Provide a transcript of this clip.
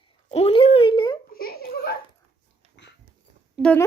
O ne öyle? Dana.